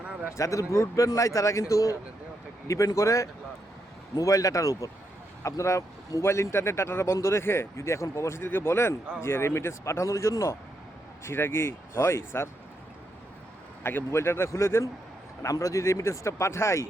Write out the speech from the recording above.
যাদের ব্রডব্যান্ড নাই তারা কিন্তু ডিপেন্ড করে মোবাইল ডাটার উপর। আপনারা মোবাইল ইন্টারনেট ডাটাটা বন্ধ রেখে যদি এখন প্রবাসীদেরকে বলেন যে রেমিটেন্স পাঠানোর জন্য, সেটা কি হয় স্যার? আগে মোবাইল ডাটা খুলে দেন, আর আমরা যদি রেমিটেন্সটা পাঠাই।